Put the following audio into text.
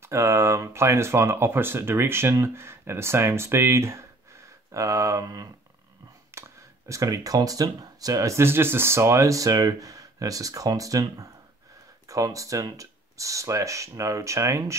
Plane is flying the opposite direction at the same speed. It's going to be constant. So this is just the size, so this is constant, constant slash no change.